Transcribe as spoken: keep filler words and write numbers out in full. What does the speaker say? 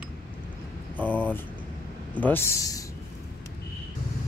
और बस।